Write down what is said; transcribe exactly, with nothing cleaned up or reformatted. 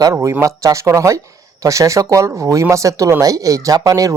রুই মাছ চাষ করা হয়, তো সে সকল রুই মাছের তুলনায় এই জাপানি।